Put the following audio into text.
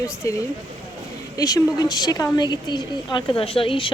Göstereyim. Eşim bugün çiçek almaya gitti arkadaşlar. İnşallah.